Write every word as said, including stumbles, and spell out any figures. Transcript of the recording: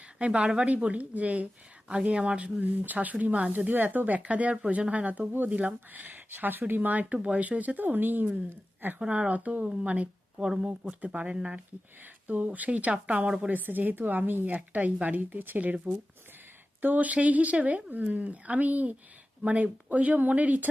আমি বারবারই বলি যে আগে আমার শাশুড়ি মা, যদিও এত ব্যাখ্যা দেওয়ার প্রয়োজন হয় না, তবুও দিলাম, শাশুড়ি মা একটু বয়স হয়েছে তো উনি এখন আর অত মানে কর্ম করতে পারেন না আর কি। তো সেই চাপটা আমার উপর এসেছে, যেহেতু আমি একটাই বাড়িতে ছেলের বউ। তো সেই হিসেবে আমি মানে ওই যে মনের ইচ্ছা।